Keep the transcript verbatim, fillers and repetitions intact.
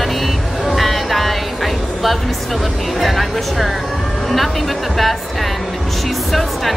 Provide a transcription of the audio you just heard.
And I, I loved Miss Philippines, and I wish her nothing but the best, and she's so stunning.